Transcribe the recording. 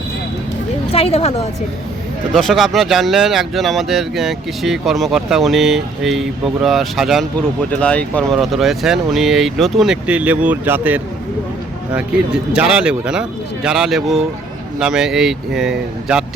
চাহিদা ভালো আছে। তো দর্শক, আপনারা জানলেন একজন আমাদের কৃষি কর্মকর্তা, উনি এই বগুড়া শাহজাহানপুর উপজেলায় কর্মরত রয়েছেন। উনি এই নতুন একটি লেবুর জাতের কি জারা লেবু, তাই না? জারা লেবু নামে এই জাতটি।